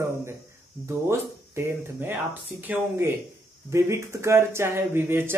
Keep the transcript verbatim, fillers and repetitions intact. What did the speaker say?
होंगे। दोस्त, टेंथ में आप सीखे होंगे विविक्त कर चाहे विवेचक।